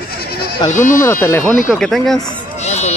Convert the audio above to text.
¿Algún número telefónico que tengas?